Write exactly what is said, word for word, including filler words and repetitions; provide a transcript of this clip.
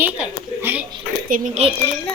काय? अरे, ते मी घेतली ना.